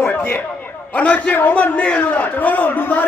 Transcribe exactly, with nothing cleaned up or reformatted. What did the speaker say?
ဖြစ်အနာရှင်အောင်မနေလို့လားကျွန်တော်တို့လူသား။